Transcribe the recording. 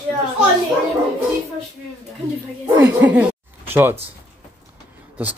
Ja. Oh nee, die verschwimmen. Könnt ihr vergessen. Schatz. Das